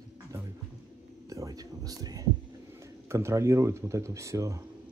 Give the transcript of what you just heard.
Давайте побыстрее. Контролирует вот это все.